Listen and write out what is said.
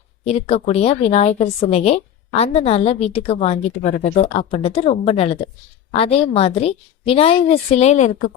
இருக்கக்கூடிய விநாயகர் சிலையை அந்த நாளில் வீட்டுக்கு வாங்கிட்டு வருவது அப்படின்றது ரொம்ப நல்லது. அதே மாதிரி விநாயகர் சிலையில் இருக்க.